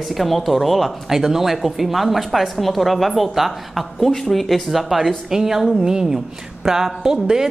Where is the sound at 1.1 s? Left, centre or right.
Centre.